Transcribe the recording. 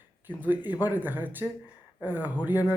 কিন্তু এবারে দেখা যাচ্ছে হরিয়ানার।